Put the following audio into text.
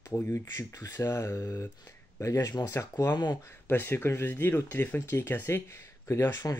Pour YouTube, tout ça, bah bien, je m'en sers couramment. Parce que comme je vous ai dit, l'autre téléphone qui est cassé, que d'ailleurs je pense que